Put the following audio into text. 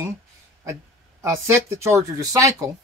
I set the charger to cycle.